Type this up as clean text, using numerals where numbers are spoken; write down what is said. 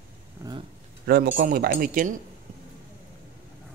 Đó. Rồi một con 17 19.